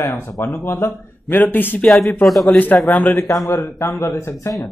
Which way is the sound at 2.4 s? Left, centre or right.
Left.